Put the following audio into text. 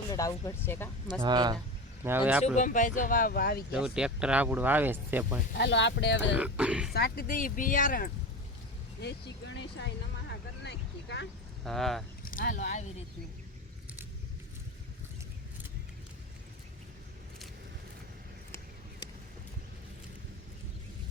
ફૂલડા ઉઘડશે કા મસ્તીના. ને હવે આપણું શુભમભાઈ જો વાવ આવી ગયા. જો ટ્રેક્ટર આપણું આવે જ છે પણ. હાલો, આપણે હવે સાટી દઈએ બિયારણ. જય શ્રી ગણેશાય નમઃ કરી નાખી કા. હા. હાલો, આવી રીતનું.